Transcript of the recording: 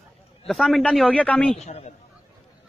10 منٹاں دی ہو گئی کم ہی۔